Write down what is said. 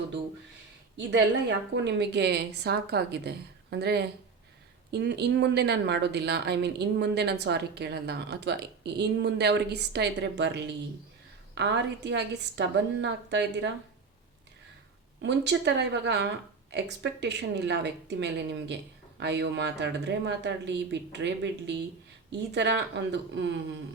ಇದೆಲ್ಲ ಯಾಕೋ ನಿಮಗೆ ಸಾಕಾಗಿದೆ. ಅಂದರೆ ಇನ್ನು ಮುಂದೆ ನಾನು ಮಾಡೋದಿಲ್ಲ, I mean, ಇನ್ನು ಮುಂದೆ ನಾನು ಸಾರಿ ಕೇಳಲ್ಲ, ಅಥವಾ ಇನ್ನು ಮುಂದೆ ಅವ್ರಿಗೆ ಇಷ್ಟ ಇದ್ದರೆ ಬರಲಿ, ಆ ರೀತಿಯಾಗಿ ಸ್ಟಬನ್ ಆಗ್ತಾ ಇದ್ದೀರಾ. ಮುಂಚೆ ಥರ ಇವಾಗ ಎಕ್ಸ್ಪೆಕ್ಟೇಷನ್ ಇಲ್ಲ ಆ ವ್ಯಕ್ತಿ ಮೇಲೆ ನಿಮಗೆ. ಅಯ್ಯೋ, ಮಾತಾಡಿದ್ರೆ ಮಾತಾಡಲಿ, ಬಿಟ್ಟರೆ ಬಿಡಲಿ, ಈ ಥರ ಒಂದು.